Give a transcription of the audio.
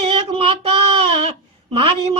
એક માતા મારી.